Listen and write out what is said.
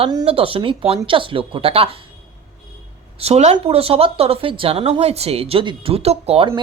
57.50 লক্ষ টাকা। সোলান পুরসভার তরফে জানানো হয়েছে, যদি দ্রুত কর